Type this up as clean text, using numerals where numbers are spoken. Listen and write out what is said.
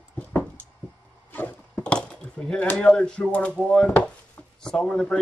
If we hit any other true one of one somewhere in the break,